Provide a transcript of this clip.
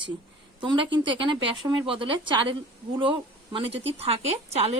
তোমরা কিন্তু এখানে বেসনের বদলে চালের গুঁড়ো, মানে যদি থাকে চালের।